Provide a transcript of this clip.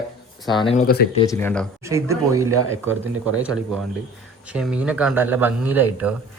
സാധനങ്ങളൊക്കെ സെറ്റ് വെച്ചിട്ടുണ്ട് കണ്ടോ. പക്ഷെ ഇത് പോയില്ല, എക്വേറിയത്തിന്റെ കുറേ ചളി പോകാണ്ട്. പക്ഷേ മീനൊക്കെ കണ്ട നല്ല ഭംഗിയിലായിട്ടോ.